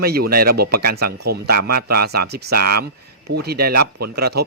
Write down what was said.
ไม่อยู่ในระบบประกันสังคมตามมาตรา 33 ผู้ที่ได้รับผลกระทบ